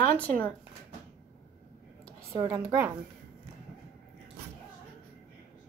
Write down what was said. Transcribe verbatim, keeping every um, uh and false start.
Johnson threw it on the ground.